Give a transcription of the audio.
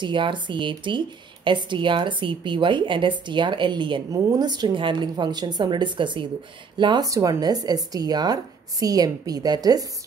STRCAT, STRCPY and STRLEN. മൂന്ന് string handling functions നമ്മൾ discuss ചെയ്തു. Last one is STRCMP, that is